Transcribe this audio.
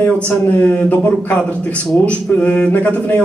Oceny doboru kadr tych służb, negatywnej.